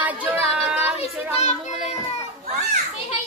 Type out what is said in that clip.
Jurang, Jurang, namumula yung mukha ko. Say hi.